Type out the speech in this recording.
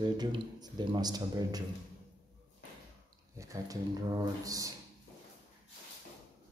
Bedroom, the master bedroom. The curtain rods.